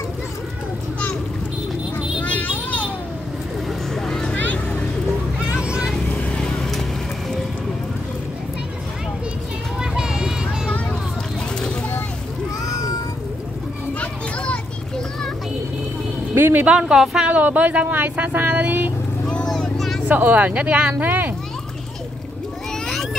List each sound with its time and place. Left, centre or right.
2.2 s a sound: left
3.6 s vehicle: centre
4.4 s a sound: left
5.4 s vehicle: centre
6.4 s music: centre
9.8 s a sound: centre
12.6 s meow: left
13.9 s children playing: centre
16.3 s music: right
16.8 s speech: centre
17.3 s speech: right
19.2 s a sound: centre
19.5 s vehicle: centre
20.1 s speech: right